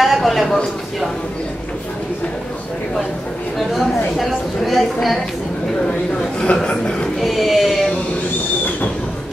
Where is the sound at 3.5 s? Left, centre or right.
Centre.